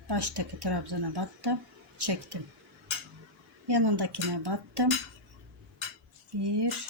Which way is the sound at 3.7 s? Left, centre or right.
Right.